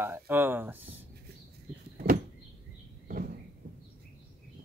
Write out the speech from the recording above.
うん。